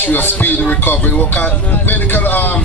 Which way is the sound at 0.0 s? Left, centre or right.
Left.